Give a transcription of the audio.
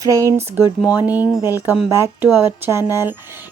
Friends, good morning, welcome back to our channel.